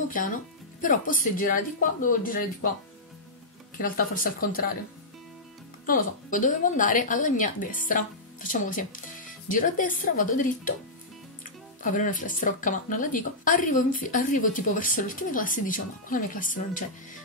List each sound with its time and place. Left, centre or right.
0.1 s speech: left
3.7 s speech: left
5.9 s speech: left